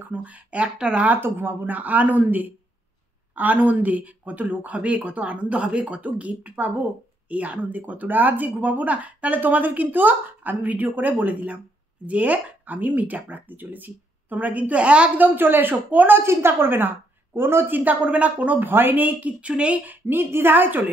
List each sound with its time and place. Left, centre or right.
0.1 s speech: right
0.7 s speech: right
1.2 s speech: right
15.1 s a woman's voice: right
16.1 s a woman's voice: right
18.6 s speech: right
20.1 s a woman's voice: right